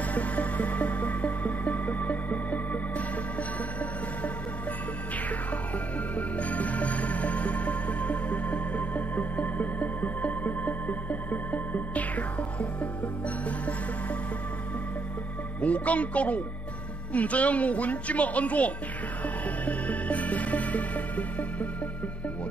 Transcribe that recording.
5天到咯，毋知影吴云这马按怎？我。